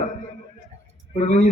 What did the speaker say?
Parbhani.